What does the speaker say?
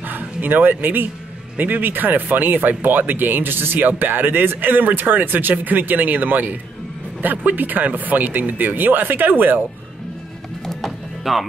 You know what? Maybe it'd be kind of funny if I bought the game just to see how bad it is and then return it so Jeffy couldn't get any of the money. That would be kind of a funny thing to do. You know what? I think I will. Oh